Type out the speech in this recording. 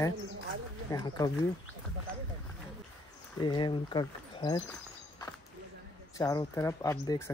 है यहाँ का व्यू, ये है उनका घर, चारों तरफ आप देख सकते।